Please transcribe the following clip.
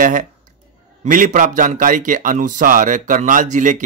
है। मिली प्राप्त जानकारी के अनुसार करनाल जिले के।